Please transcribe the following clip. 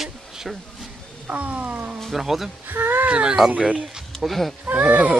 Sure. Oh. You want to hold him? Hi. I'm good. Hold him.